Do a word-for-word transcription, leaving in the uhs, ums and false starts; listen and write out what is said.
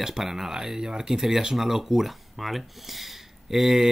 Para nada, ¿eh? Llevar quince vidas es una locura, ¿vale? Eh,